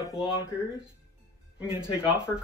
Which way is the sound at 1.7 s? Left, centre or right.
Centre.